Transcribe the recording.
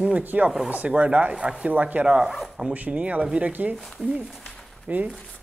Aqui, ó, para você guardar. Aquilo lá que era a mochilinha, ela vira aqui e